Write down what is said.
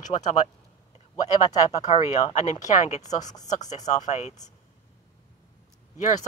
Whatever type of career, and them can't get success off of it. Your